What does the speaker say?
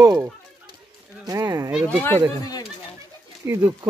হ্যাঁ, এটা দুঃখ দেখো, কি দুঃখ।